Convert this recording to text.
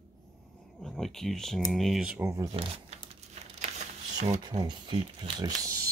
I like using these over the silicone feet because they